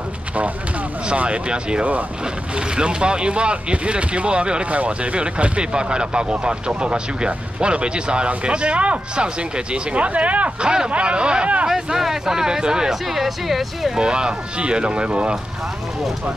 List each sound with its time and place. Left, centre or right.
1.1 s speech: right
1.5 s speech: right
4.6 s speech: right
10.6 s speech: right
10.9 s speech: right
11.7 s speech: centre
13.0 s speech: centre
13.9 s speech: right